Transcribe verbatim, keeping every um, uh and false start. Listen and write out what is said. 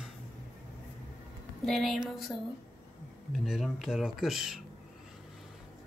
Deneyim olsa bu. Binêrim te rakir.